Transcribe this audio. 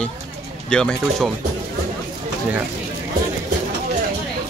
เยอะไหมท่านผู้ชม นี่ครับ